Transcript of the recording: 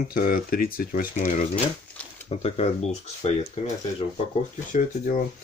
38 размер. Вот такая вот блузка с пайетками. Опять же, в упаковке все это дело.